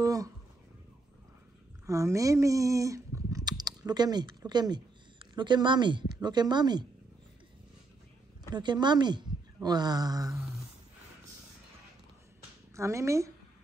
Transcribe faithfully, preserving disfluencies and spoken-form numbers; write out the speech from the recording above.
Ah, Mimi. Look at me, look at me. Look at mommy, look at mommy. Look at mommy. Wow. Ah, Mimi.